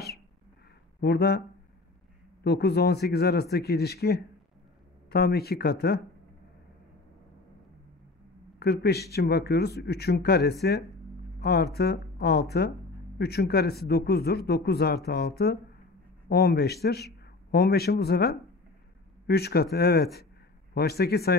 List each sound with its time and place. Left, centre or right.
1.0 s speech: left
2.4 s speech: left
8.5 s a man's voice: left